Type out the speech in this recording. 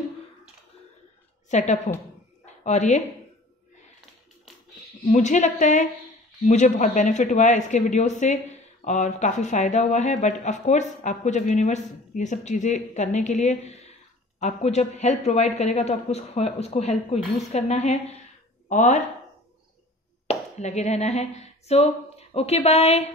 Setup हो। और ये मुझे लगता है मुझे बहुत बेनिफिट हुआ है इसके वीडियोस से और काफ़ी फ़ायदा हुआ है। But of course आपको जब यूनिवर्स ये सब चीज़ें करने के लिए आपको जब हेल्प प्रोवाइड करेगा तो आपको उसको हेल्प को यूज़ करना है और लगे रहना है। So okay, bye.